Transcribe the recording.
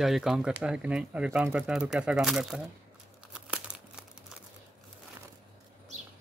क्या ये काम करता है कि नहीं, अगर काम करता है तो कैसा काम करता है।